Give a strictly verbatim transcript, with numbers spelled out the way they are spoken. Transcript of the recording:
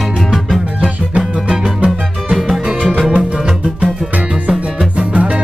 Para de xingar também o nome. Se vai continuar falando alto a nossa conversa.